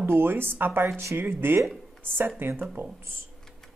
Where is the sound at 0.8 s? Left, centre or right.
Right.